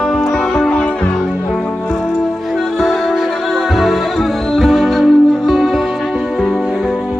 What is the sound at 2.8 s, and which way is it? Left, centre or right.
Music, centre.